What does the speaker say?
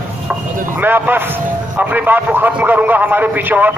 मैं बस अपनी बात को खत्म करूंगा, हमारे पीछे और।